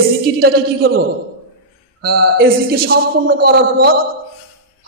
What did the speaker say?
জিকিরটাকে কি করব? এই জিকির সম্পূর্ণ করার পর।